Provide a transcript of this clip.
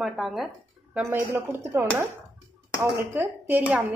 மாட்டாங்க. நம்ம இதில் கொடுத்துட்டோன்னா அவங்களுக்கு தெரியாமலே.